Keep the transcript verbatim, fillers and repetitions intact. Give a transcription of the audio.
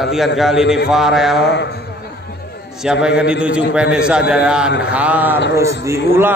Latihan kali ini Farel. Siapa yang akan dituju, pendek saja dan harus diulang.